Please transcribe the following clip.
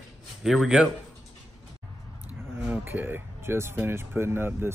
Here we go. Okay, just finished putting up the